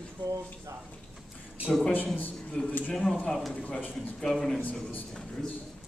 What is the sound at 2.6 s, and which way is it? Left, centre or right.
Speech, centre.